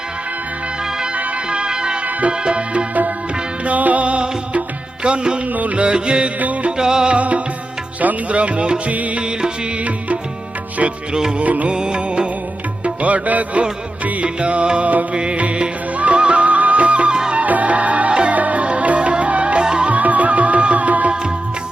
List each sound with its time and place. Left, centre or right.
1.5 s music: right
3.7 s music: right
5.5 s music: right
5.8 s music: right
6.4 s music: right
6.7 s music: centre
7.2 s music: right
11.1 s music: right
11.4 s music: right
11.7 s music: right
18.1 s music: right
18.3 s music: right
19.6 s music: right
19.9 s music: right